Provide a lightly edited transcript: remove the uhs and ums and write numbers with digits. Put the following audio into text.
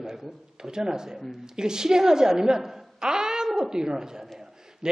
말고 도전하세요. 이거 실행하지 않으면 아무것도 일어나지 않아요.